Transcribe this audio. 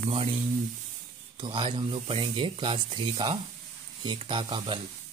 Morning. तो आज हम लोग पढ़ेंगे क्लास 3 का एकता का बल।